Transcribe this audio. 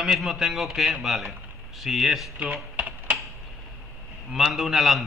Mismo tengo que, vale, si esto mando una.